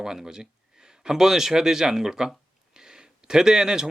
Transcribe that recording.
하는 거지. 한 번은 쉬어야 되지 않는 걸까? 대대에는.